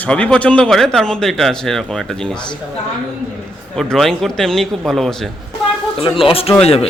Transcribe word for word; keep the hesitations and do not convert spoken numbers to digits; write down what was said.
সবই পছন্দ করে, তার মধ্যে এটা সেরকম একটা জিনিস। ও ড্রয়িং করতে এমনি খুব ভালোবাসে, তাহলে নষ্ট হয়ে যাবে।